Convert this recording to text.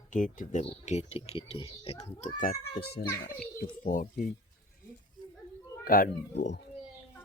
কেটে দেবো, কেটে কেটে। এখন তো কাটতেছে না, একটু পরেই কাটবো।